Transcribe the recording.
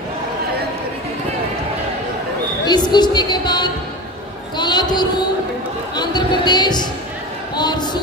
इस कुश्ती के बाद कालाथुरु आंध्र प्रदेश और।